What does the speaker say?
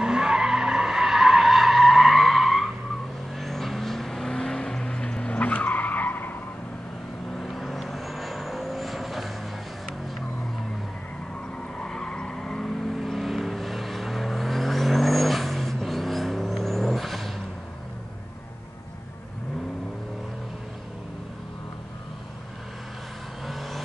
(no speech)